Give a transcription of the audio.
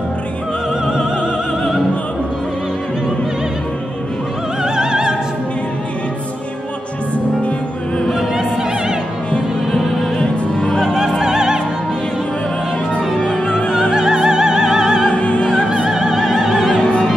Remember me. He leads, he watches, he waits, he waits, he waits, he waits, he waits.